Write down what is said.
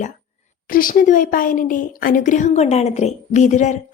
കൃഷ്ണദ്വൈപായനന്റെ അനുഗ്രഹം കൊണ്ടാണത്രേ വിദുരർ.